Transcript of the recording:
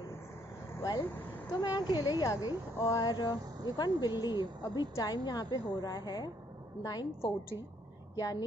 Well, तो मैं अकेले ही आ गई और you can't believe अभी टाइम यहाँ पे हो रहा है 9:40, यानी।